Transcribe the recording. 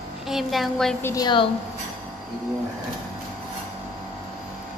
Em đang quay video. Video hả?